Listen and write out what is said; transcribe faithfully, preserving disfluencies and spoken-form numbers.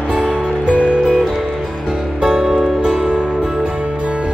(no speech)